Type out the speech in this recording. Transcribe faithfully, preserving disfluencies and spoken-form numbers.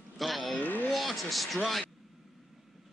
Oh, what a strike.